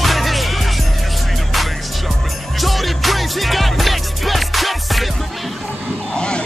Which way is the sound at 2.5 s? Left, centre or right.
Centre.